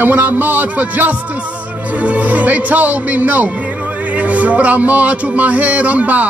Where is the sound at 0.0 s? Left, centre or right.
Right.